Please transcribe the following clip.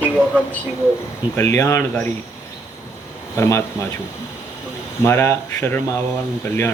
શિવોહમ શિવો. હું કલ્યાણકારી પરમાત્મા છું. મારા શરણમાં આવવાનું કલ્યાણ.